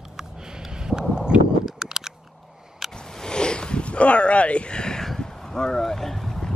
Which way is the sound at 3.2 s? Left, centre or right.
Left.